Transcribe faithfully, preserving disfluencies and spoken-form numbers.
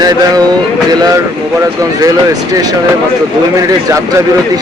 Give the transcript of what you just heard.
ঝিনাইদহ জেলার মোবারকগঞ্জ রেলওয়ে স্টেশনে মাত্র দুই মিনিটের যাত্রা বিরতি।